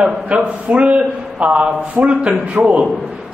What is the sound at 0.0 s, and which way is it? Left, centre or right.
A man's voice, right.